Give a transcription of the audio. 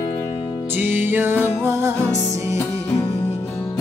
Te amo assim.